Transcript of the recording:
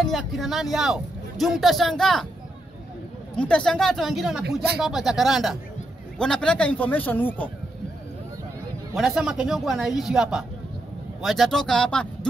Ni akina nani hao? Juu mtashangaa hata wengine wanakujanga hapa Jacaranda, wanapeleka information huko, wanasema Kenyongo anaishi hapa, wajatoka hapa. Juu.